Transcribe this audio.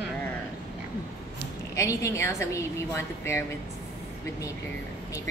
Yeah. Anything else that we want to pair with Napier?